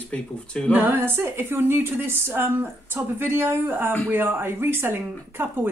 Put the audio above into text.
People for too long. No, that's it. If you're new to this type of video, we are a reselling couple.